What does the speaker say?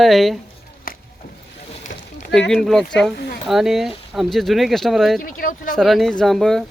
आहे पेगविन ब्लॉकचा आणि आमचे जुने कस्टमर आहेत. सरांनी जांभळ.